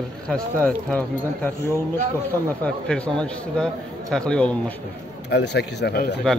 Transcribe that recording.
Xəstə tərəfimizdən təxliyə olunmuş, 90 nəfər personal işçisi də təxliyə olunmuşdur. 58 nəfər. Bəli.